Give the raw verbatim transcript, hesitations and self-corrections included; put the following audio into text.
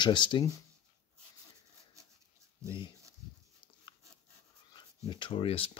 Interesting. The notorious